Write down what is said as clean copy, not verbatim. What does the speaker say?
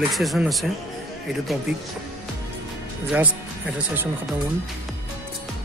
Session আছে এইটো topic, just এটা ছেশ্যন খতম হ'ল।